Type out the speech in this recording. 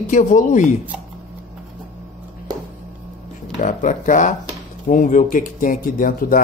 Que evoluir. Chegar para cá, vamos ver o que que tem aqui dentro da.